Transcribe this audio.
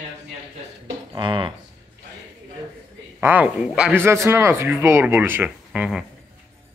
Не обязательно. Ha, обязательно emas 100 dollar bo'lishi.